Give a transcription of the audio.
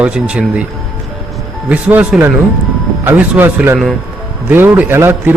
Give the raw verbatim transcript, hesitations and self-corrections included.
ప్రవచించింది. విశ్వాసులను, అవిశ్వాసులను దేవుడు ఎలా తీర్పు.